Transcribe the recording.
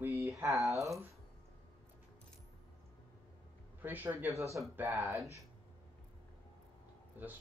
We have, pretty sure it gives us a badge. There's a